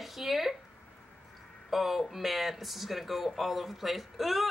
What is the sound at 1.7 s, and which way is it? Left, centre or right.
Speech, centre.